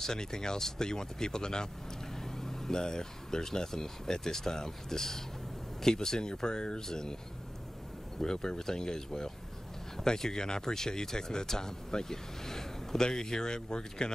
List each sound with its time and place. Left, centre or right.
0.0 s speech: left
8.2 s speech: left